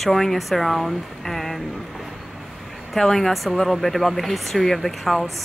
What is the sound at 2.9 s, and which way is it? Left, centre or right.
Speech, centre.